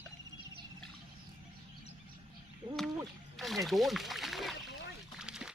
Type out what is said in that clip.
อุ้ยนั่นไงโดน